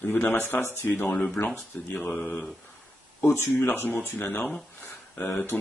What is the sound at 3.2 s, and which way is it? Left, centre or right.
Speech, left.